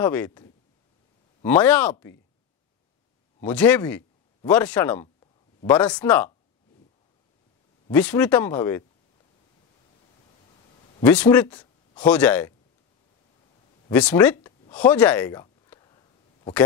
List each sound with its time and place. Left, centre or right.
0.0 s speech: centre
3.4 s speech: centre
4.9 s a sound: centre
5.7 s speech: centre
7.9 s speech: centre
11.0 s speech: centre
13.9 s speech: centre
15.7 s a sound: centre